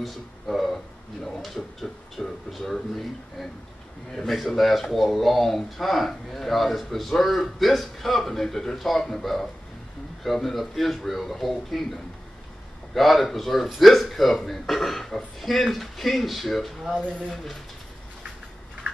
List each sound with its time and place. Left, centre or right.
0.0 s a sound: centre
1.4 s speech: centre
12.9 s speech: centre